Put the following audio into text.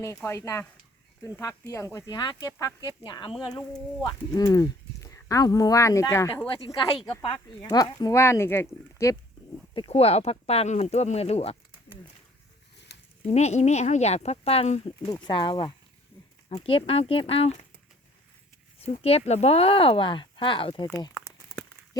นี่คอยนะ ขึ้นพักเที่ยงก็สิหาเก็บผักเก็บหญ้าเมื่อลวก เอ้า เมื่อวานนี่กะ ได้แต่หัวจิงไก่กับผักอีหยัง เพราะเมื่อวานนี่กะเก็บไปคั่วเอาผักปังหั้นตัวเมือลวก อีแม่ อีแม่ เฮาอยากผักปัง ลูกสาวว่ะ เอาเก็บเอา เก็บเอา สูเก็บละบ่ว่ะ ฟ้าวแท้ๆ เก